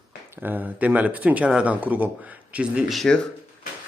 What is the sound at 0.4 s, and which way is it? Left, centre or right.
A man's voice, right.